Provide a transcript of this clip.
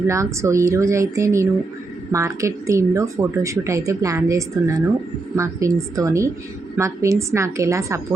Blog. So ఈరోజు అయితే నేను మార్కెట్ థీమ్లో ఫోటోషూట్ అయితే ప్లాన్ చేస్తున్నాను మా క్వీన్స్తోని. మా క్వీన్స్ నాకు ఎలా సపోర్ట్.